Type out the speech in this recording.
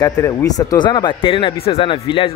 4 800. Toza na baterrain na biso eza na village.